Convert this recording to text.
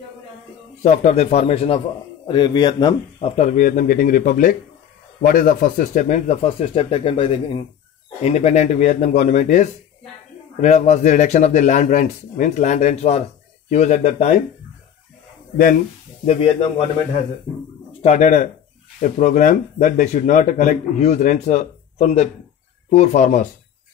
So after the formation of Vietnam, after Vietnam getting republic, what is the first step means? The first step taken by the independent Vietnam government was the reduction of the land rents. Means land rents were huge at that time. Then the Vietnam government has started a program that they should not collect huge rents from the poor farmers.